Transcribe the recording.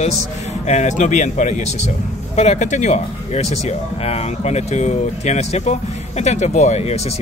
And es no bien para ejercicio. Para continuar ejercicio, cuando tú tienes tiempo, intenta voy ejercicio.